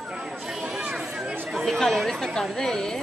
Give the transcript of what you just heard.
Hace calor esta tarde, ¿eh?